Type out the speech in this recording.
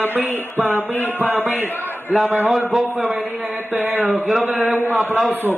Para mí, la mejor voz femenina en este género. Quiero que le den un aplauso.